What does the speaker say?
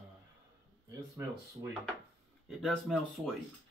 It smells sweet. It does smell sweet.